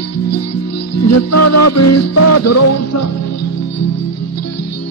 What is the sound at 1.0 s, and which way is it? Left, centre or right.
Music, left.